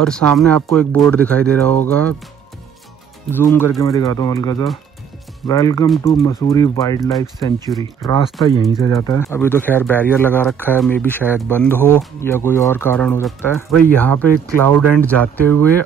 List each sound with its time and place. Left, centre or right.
0.0 s speech: centre
3.3 s speech: centre
8.4 s speech: centre